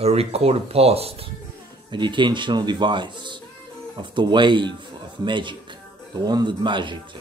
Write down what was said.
A recorded past, a detentional device of the wave of magic, the wanded magic.